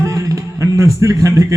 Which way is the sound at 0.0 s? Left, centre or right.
Right.